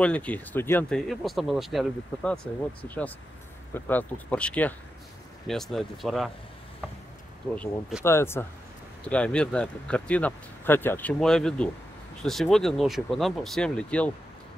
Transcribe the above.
Школьники, студенты и просто малышня любит кататься. И вот сейчас как раз тут в парчке местная детвора тоже вон катается. Такая мирная картина. Хотя, к чему я веду? Что сегодня ночью по нам по всем летел.